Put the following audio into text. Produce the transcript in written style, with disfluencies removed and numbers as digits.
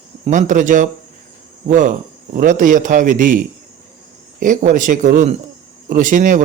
मंत्रजप व व्रत यथाविधी एक वर्षे करून ऋषीने.